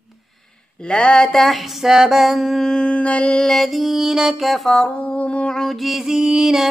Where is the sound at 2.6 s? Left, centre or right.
Centre.